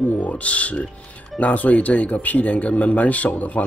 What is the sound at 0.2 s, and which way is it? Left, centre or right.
Speech, left.